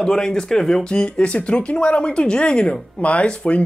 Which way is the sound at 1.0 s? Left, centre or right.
Left.